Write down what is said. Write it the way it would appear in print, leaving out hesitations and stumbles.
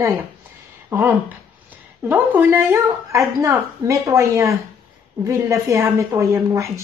هنايا rampe. Donc هنايا عندنا mitoyen، فيلا فيها mitoyen من واحد.